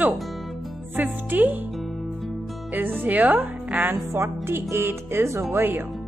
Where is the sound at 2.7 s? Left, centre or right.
Right.